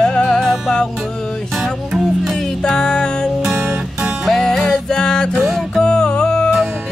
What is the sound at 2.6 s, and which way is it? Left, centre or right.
Music, centre.